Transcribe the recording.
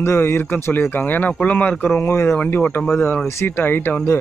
இருக்குன்னு சொல்லியிருக்காங்க. ஏன்னா குள்ளமாக இருக்கிறவங்க இதை வண்டி ஓட்டும் போது அதனோட சீட்டை ஹைட்டை வந்து